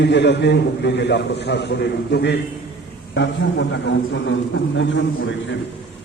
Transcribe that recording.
জেলাতে হুগলি জেলা প্রশাসনের উদ্যোগে জাতীয় পতাকা উত্তোলন উন্মোচন করেছেন।